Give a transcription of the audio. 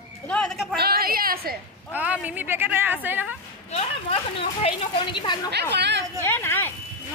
আছে। অ, মিমি পেকেট আছে নহয়। মই হেৰি নকৰোঁ নেকি, ভাগ নকৰোঁ। নাই।